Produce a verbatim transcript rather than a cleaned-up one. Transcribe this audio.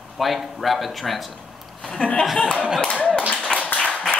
Bike Rapid Transit.